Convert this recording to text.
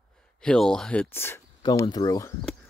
hill it's going through.